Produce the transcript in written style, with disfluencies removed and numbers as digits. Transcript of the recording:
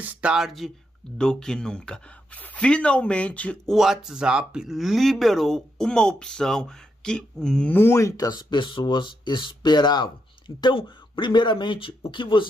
Tarde do que nunca. Finalmente o WhatsApp liberou uma opção que muitas pessoas esperavam. Então, primeiramente, o que você